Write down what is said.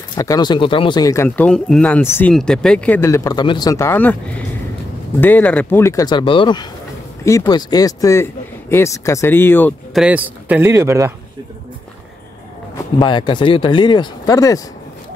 Acá nos encontramos en el cantón Nancintepeque del departamento de Santa Ana de la República de El Salvador. Y pues este es caserío Tres Lirios, ¿verdad? Vaya, caserío Tres Lirios. Tardes.